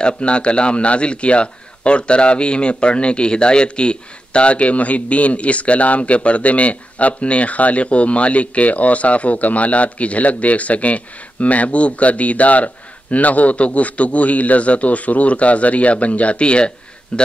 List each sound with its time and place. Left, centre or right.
0.0 s a man's voice: left